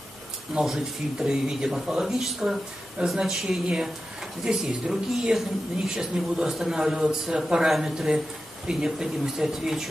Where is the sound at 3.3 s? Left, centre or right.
Centre.